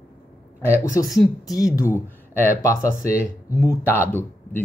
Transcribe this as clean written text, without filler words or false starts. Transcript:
O seu sentido passa a ser mutado,